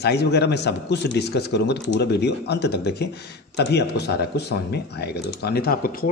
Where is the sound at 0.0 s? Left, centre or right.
Left.